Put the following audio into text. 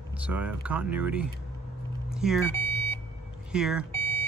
So I have continuity here, here.